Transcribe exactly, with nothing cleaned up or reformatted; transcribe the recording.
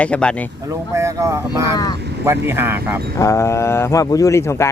ฉบับนี้ ลงไปก็ประมาณวันที่ห้าครับ เอ่อหัวบุยุรินสงกราร